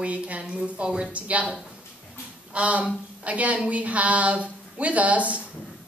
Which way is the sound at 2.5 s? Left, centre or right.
Right.